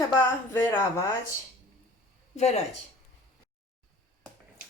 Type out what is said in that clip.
Trzeba wylać.